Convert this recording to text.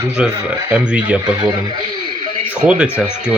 Дуже з MV діапазоном сходиться в.